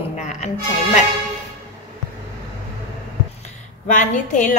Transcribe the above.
Là ăn trái mận. Và như thế.